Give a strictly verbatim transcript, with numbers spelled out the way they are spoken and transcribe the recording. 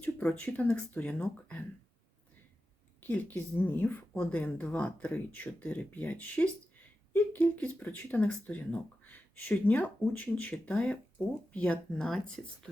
Прочитаних сторінок N. Кількість днів один, два, три, чотири, п'ять, шість і кількість прочитаних сторінок. Щодня учень читає по п'ятнадцять сторінок.